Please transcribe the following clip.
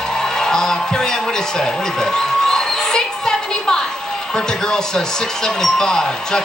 Carrie Ann, what do you say? What do you bet? 675. Birthday girl says 675. Jack.